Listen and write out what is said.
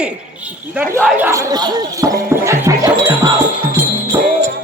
ஐயோ, ஐயோ.